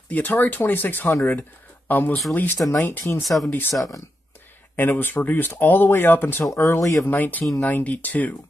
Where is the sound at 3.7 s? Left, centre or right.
Left.